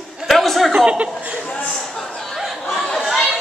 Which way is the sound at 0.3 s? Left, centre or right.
Centre.